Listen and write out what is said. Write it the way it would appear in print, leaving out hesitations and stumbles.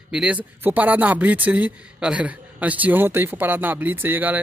Beleza? Foi parado na Blitz ali, galera. Antes de ontem aí, foi parado na Blitz aí, galera.